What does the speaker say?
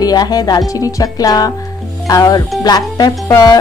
लिया है, दालचीनी चकला और ब्लैक पेपर।